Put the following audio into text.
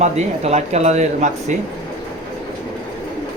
মাদি, একটা লাইট কালারের মাক্সি।